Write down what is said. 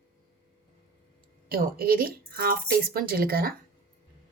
ఇది half tea spoon జీలకర్ర.